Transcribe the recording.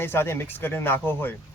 સાથે મિક્સ કરીને નાખવો હોય.